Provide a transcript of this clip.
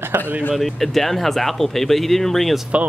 Have any money. Dan has Apple Pay, but he didn't even bring his phone.